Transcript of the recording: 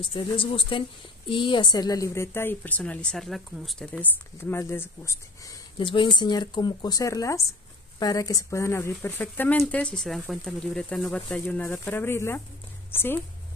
Ustedes les gusten y hacer la libreta y personalizarla como ustedes más les guste. Les voy a enseñar cómo coserlas para que se puedan abrir perfectamente. Si se dan cuenta, mi libreta no batallo nada para abrirla, ¿sí?